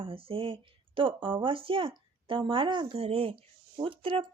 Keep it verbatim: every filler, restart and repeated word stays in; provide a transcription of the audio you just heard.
હશે તો અવશ્ય તમારા ઘરે પુત્ર.